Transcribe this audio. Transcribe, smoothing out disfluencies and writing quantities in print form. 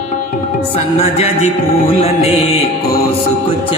సన్నజాజి పూలనే కోసుకొచ్చ.